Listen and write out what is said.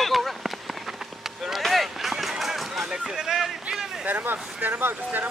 Go, run. Come on, Alexis. Stand him up, just stand him up, just stand him.